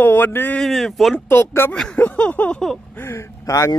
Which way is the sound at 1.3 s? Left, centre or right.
Left.